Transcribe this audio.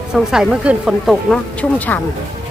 สงสัยเมื่อคืนฝนตกเนาะชุ่มฉ่ำ